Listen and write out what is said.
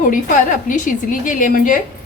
थोडीफार आपली शिजली गेली, म्हणजे.